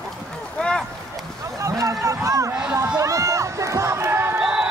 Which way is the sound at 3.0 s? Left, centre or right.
Right.